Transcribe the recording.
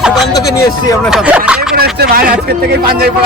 সুকান্তকে নিয়ে এসেছি আপনার সাথে। পাঞ্জাবি পরে এসছে ভাই, আজকের থেকেই পাঞ্জাবি।